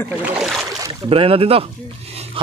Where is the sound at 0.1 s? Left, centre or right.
Centre.